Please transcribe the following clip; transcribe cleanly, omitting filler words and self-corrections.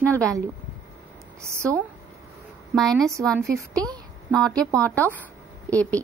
Value. So minus 150 not a part of AP.